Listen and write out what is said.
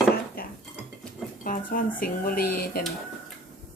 ซัดจ้ะ ปลาช่อนสิงห์บุรีจ้ะนี่